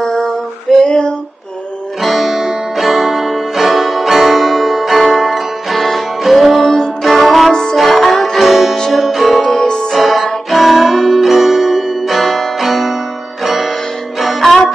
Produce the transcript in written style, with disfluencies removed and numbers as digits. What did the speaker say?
Will Pun kalau saat hancur ku disayang.